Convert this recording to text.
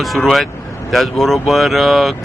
सुरू आहेत. त्याचबरोबर.